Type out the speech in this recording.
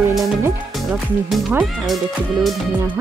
কৰিলে মানে অলপ মিহি হয় আৰু দেখিবলৈও ধুনীয়া হয়।